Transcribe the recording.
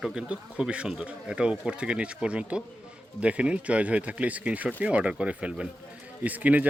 কিন্তু খুবই সুন্দর, এটা উপর থেকে নিচ পর্যন্ত দেখে নিন। চয়েস হয়ে থাকলে স্ক্রিনশট নিয়ে অর্ডার করে ফেলবেন। স্ক্রিনে।